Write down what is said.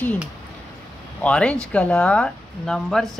Orange color. Number